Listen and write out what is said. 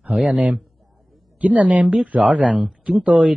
Hỡi anh em, chính anh em biết rõ rằng chúng tôi.